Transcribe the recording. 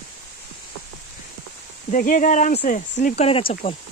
देखिएगा आराम से, स्लिप करेगा चप्पल।